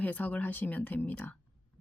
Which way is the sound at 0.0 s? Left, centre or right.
Left.